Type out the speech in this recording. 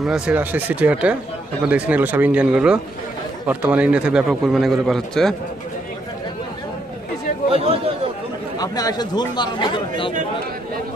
আমরা আছি রাজশাহী সিটি হাটে। আপনারা দেখছেন এগুলো সব ইন্ডিয়ান গরু। বর্তমানে ইন্ডিয়াতে ব্যাপক পরিমাণে গরু পার হচ্ছে। আপনি এসে ঝুল মারার মতো।